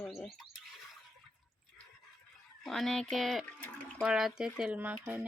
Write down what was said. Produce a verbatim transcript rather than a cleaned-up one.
হবে। অনেকে কড়াতে তেল মাখায় না।